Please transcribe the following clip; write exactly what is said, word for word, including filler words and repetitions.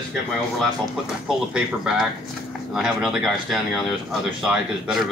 Get my overlap, I'll put the, pull the paper back, and I have another guy standing on the other side because it's better.